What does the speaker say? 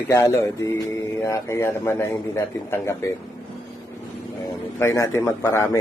Regalo, di kaya naman na hindi natin tanggapin. Ayan, try natin magparami.